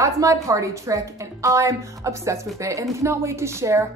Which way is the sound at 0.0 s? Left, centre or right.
Right.